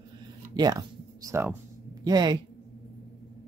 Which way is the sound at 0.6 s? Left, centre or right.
Centre.